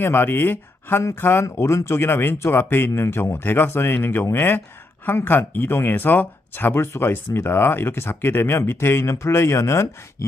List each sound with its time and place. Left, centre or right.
0.0 s speech: left
1.5 s speech: left